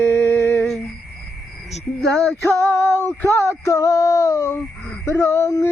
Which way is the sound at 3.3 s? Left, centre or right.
Left.